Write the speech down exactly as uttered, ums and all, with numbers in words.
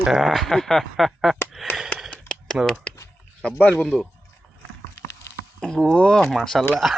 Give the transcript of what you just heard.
ধরো। সাব্বাস বন্ধু। ও মাশাল্লাহ।